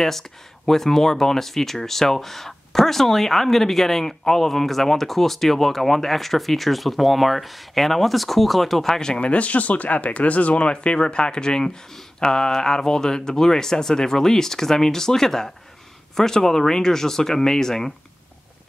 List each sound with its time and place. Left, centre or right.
0.0 s speech: centre
9.2 s speech: left; by 17.9 s centre